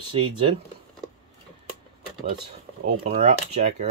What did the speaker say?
Seeds in. Let's open her up, check her